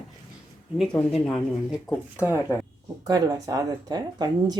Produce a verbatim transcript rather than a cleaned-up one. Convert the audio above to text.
இன்றைக்கி வந்து நான் வந்து குக்கர் குக்கரில் சாதத்தை கஞ்சி.